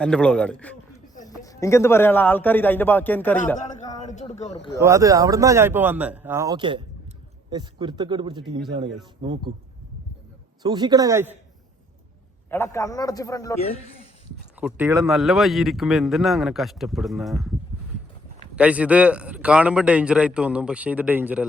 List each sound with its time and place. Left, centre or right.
0.0 s a man's voice: centre
3.6 s a man's voice: left
4.8 s speech: centre
10.6 s speech: centre
12.5 s a man's voice: centre
14.6 s speech: centre
18.5 s speech: centre